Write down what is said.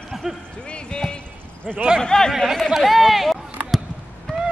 Too easy.